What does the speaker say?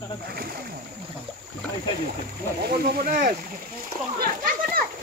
Bobot, bobot, Es.